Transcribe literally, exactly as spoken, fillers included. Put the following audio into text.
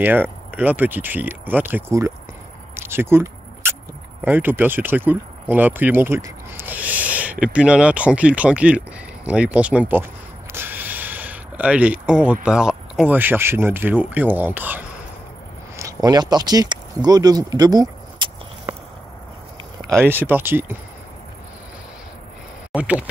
Bien, la petite fille va très cool. C'est cool. Hein, Utopia, c'est très cool. On a appris des bons trucs. Et puis Nana, tranquille, tranquille. On y pense même pas. Allez, on repart. On va chercher notre vélo et on rentre. On est reparti. Go debout. Allez, c'est parti. Retour.